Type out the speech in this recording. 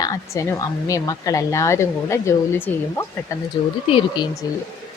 അച്ഛനും അമ്മയും മക്കളെല്ലാവരും കൂടെ ജോലി ചെയ്യുമ്പോൾ പെട്ടെന്ന് ജോലി തീരുകയും ചെയ്യും.